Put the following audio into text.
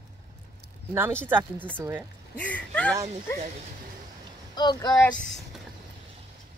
Now me she talking to so, eh? Now me she talking to. Oh gosh.